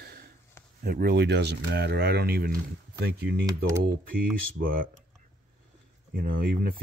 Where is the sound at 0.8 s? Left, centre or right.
Right.